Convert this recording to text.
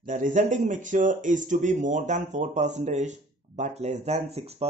The resulting mixture is to be more than 4% but less than 6%.